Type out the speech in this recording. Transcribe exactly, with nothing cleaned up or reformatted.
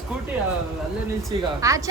Scooty ಅಲ್ಲೇ ನಿಲ್ಸಿ ಈಗ. ಆಚೆ.